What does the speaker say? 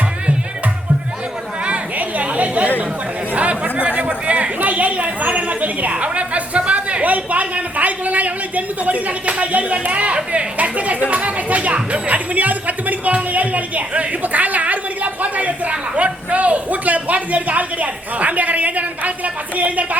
ஏரி வேலையில ஏரி மண் கொட்டுறேன். என்ன ஏரி வேலை சாதாரணமா சொல்லிக்கிற? அவ்வளவு கஷ்டமாது. போய் பாருங்க, நம்ம தாய்க்குள்ளலாம் எவ்வளவு ஜென்மத்தை ஓடிக்கிறாங்க தெரியுமா ஏரி வேலை? கஷ்ட கஷ்டமாக கஷ்டம் ஐயா. அதுக்கு முன்னாடி 10 மணிக்கு போவாங்க ஏரி வேலைக்கு. இப்ப காலைல 6 மணிக்கெல்லாம் போட்டா எடுத்துறாங்க. போட்டோ. வீட்டுல போட்டது எடுக்க ஆள் கிடையாது. ஆம்பியாக்காரன் எழுந்தாரு பாக்கத்துல, பசங்க எழுந்தாரு.